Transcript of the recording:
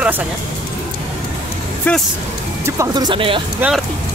Rasanya feels Jepang tulisannya ya, nggak ngerti.